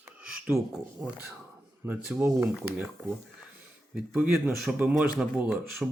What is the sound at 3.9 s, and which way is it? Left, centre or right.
Speech, centre.